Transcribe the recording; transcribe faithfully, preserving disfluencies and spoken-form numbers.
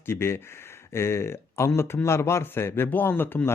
Gibi e, anlatımlar varsa ve bu anlatımlar